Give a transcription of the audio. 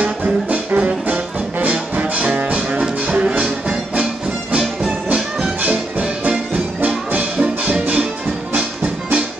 (no speech)